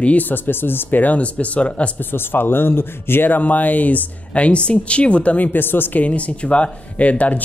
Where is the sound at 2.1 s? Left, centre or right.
Left.